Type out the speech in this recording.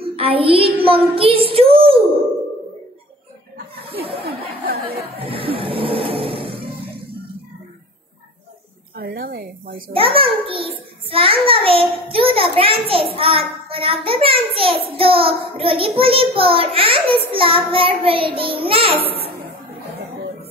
I eat monkeys too. The monkeys swung away through the branches. On one of the branches, the roly-poly bird and his flock were building nests.